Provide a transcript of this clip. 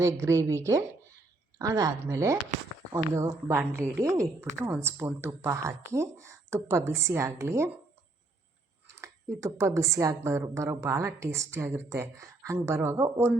ಗ್ರೇವಿಗೆ. ಅದಾದಮೇಲೆ ಒಂದು ಬಾಣಲಿ ಇಟ್ಬಿಟ್ಟು ಒಂದು ಸ್ಪೂನ್ ತುಪ್ಪ ಹಾಕಿ, ತುಪ್ಪ ಬಿಸಿ ಆಗಲಿ. ಈ ತುಪ್ಪ ಬಿಸಿ ಆಗಿ ಬರೋ ಭಾಳ ಟೇಸ್ಟಿಯಾಗಿರುತ್ತೆ. ಹಂಗೆ ಬರುವಾಗ ಒಂದು.